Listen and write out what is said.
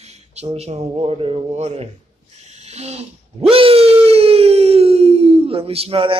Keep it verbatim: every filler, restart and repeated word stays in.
Show some water, water. Woo! Let me smell that.